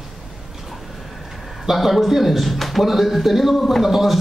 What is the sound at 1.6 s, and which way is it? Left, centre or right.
Speech, centre.